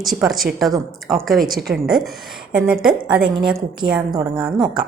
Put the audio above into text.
പറിച്ചിട്ടതും ഒക്കെ വെച്ചിട്ടുണ്ട്. എന്നിട്ട് അതെങ്ങനെയാണ് കുക്ക് ചെയ്യാൻ തുടങ്ങാമെന്ന് നോക്കാം.